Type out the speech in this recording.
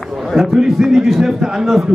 Natürlich sind die Geschäfte anders.